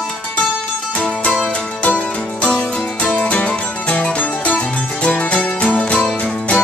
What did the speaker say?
(no speech)